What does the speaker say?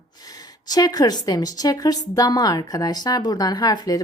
Checkers demiş. Checkers dama arkadaşlar. Buradan harfleri